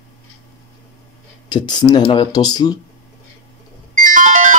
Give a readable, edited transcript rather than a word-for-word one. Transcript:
تتسنى هنا غير توصل.